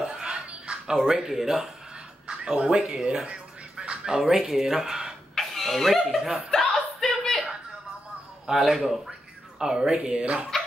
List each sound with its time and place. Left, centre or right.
0.0 s music: right
0.9 s speech: centre
3.3 s music: right
4.0 s speech: centre
5.3 s a sound: centre
6.0 s speech: centre
6.7 s a sound: centre
8.5 s speech: centre
10.5 s a sound: centre